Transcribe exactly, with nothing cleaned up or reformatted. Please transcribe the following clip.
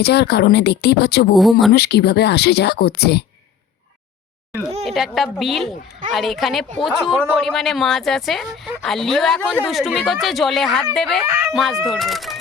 যাওয়ার কারণে দেখতেই পাচ্ছ বহু মানুষ কিভাবে আসা যাওয়া করছে। এটা একটা বিল, আর এখানে প্রচুর পরিমাণে মাছ আছে। আর লিও এখন দুষ্টুমি করছে, জলে হাত দেবে, মাছ ধরবে।